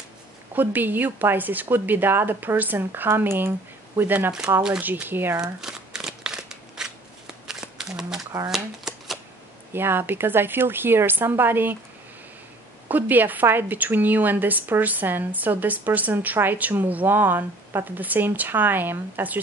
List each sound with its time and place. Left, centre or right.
0.6 s a woman's voice: right
4.6 s a woman's voice: centre
5.4 s crumpling: centre
7.4 s a sound: centre
8.5 s shuffling cards: centre
9.7 s a woman's voice: right
12.8 s a woman's voice: right